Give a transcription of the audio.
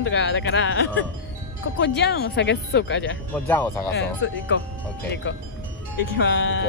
とかだから、ここジャンを探そうか、じゃあ。ここジャンを探そう。うん、そう、行こう。オッケー。行こう。行きま。